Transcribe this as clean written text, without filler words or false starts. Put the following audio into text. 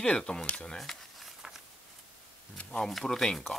麗だと思うんですよね。あ、プロテインか。